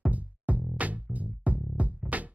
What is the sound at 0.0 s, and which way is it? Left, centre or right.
Music, right.